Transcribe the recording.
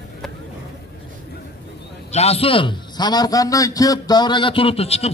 Jasur Samarqanddan kelib davraga turibdi, chiqib.